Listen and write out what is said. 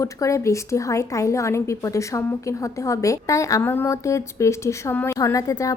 হুট করে বৃষ্টি হয় তাইলে অনেক বিপদের সম্মুখীন হতে হবে। তাই আমার মতে বৃষ্টির সময় ঝর্ণাতে যাওয়া।